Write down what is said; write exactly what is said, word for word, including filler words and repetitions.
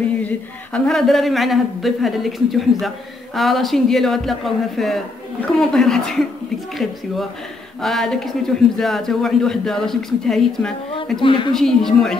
فيديو جديد. هاد النهار الدراري معنا هاد الضيف هذا اللي كسميتو حمزة. آه la chaîne ديالو غتلاقاوها في الكومونتيرات description. هذا كسميتو حمزة، تا هو عنده واحد la chaîne كسميتها هيتمان. كنتمنى كلشي يهجموا.